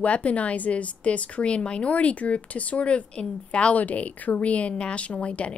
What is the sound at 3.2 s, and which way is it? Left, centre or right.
Speech, left.